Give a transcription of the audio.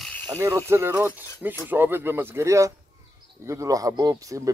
אני רוצה לראות מישהו שעובד במסגריה, יגידו לו חבוב, שים.